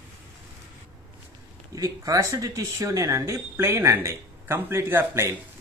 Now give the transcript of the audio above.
ఇది crushed టిష్యూనేనండి, plain అండి, కంప్లీట్గా ప్లెయిన్.